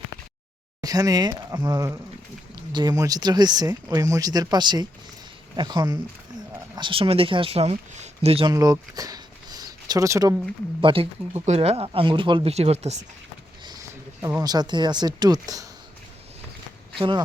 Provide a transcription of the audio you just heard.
এখানে আমরা যে মসজিদটা হয়েছে ওই মসজিদের পাশেই এখন আসার সময় দেখে আসলাম দুইজন লোক ছোট ছোট বাটি করে আঙ্গুর ফল বিক্রি করতেছে এবং সাথে আছে টুথ। চলুন।